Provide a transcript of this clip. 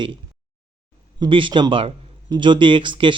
20 নম্বর, যদি এক্সকে